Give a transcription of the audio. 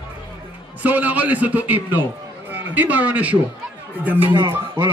So now listen to him now. Him a run the show. No, hold.